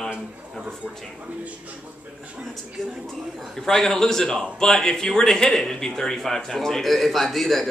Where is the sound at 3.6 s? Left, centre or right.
Centre.